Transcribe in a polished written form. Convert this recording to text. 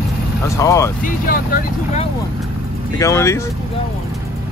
That's hard. CJ on 32 got one. You got one of these? 32 got one.